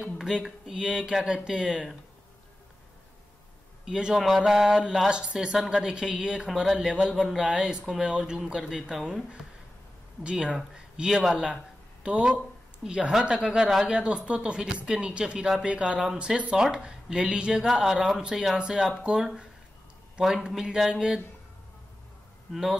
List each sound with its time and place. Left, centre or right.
0.0 s a woman's voice: centre
3.8 s a woman's voice: centre
20.4 s a woman's voice: centre